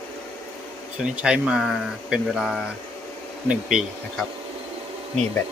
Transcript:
ชุดนี้ใช้มาเป็นเวลา 1 ปีนะครับ นี่แบต